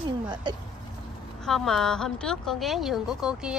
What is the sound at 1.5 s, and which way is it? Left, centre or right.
A woman's voice, centre.